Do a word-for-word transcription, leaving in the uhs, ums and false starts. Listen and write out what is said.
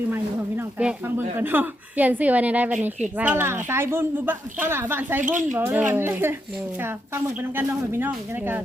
ใหม่อยู่ของพี่น้องก็ฟังเบิ่งก่อนเนาะ เปลี่ยนชื่อไว้ในได้บัดนี้คิดไว้ สลาสายบุญหมู่บ้านสลาบ้านสายบุญบ่ โดยโดย ก็ฟังเบิ่งไปนำกันเนาะพี่น้องจังได๋ก็